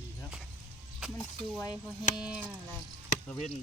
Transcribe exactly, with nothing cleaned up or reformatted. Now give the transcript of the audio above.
มันสวยพอแห้งเลย ตะเวน.